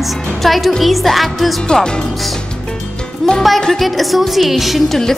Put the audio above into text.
Try to ease the actors' problems. Mumbai Cricket Association to lift